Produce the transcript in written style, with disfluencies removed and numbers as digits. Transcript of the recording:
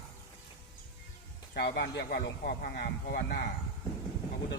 ชาวบ้านเรียกว่าหลวงพ่อพระงามเพราะว่าหน้า พระพุทธ